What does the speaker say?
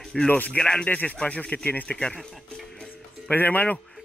Los grandes espacios que tiene este carro. Pues hermano,